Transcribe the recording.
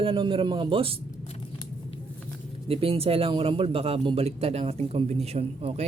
Na numero mga boss. Depensa lang rumble, baka bumaliktad ang ating combination. Okay?